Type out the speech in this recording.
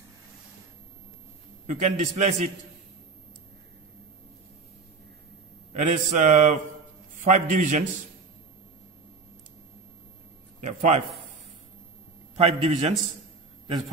You can displace it. It is 5 divisions. Yeah, five divisions. There's